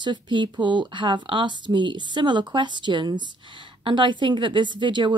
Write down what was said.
Of people have asked me similar questions, and I think that this video will